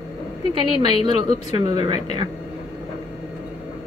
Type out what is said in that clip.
I think I need my little oops remover right there.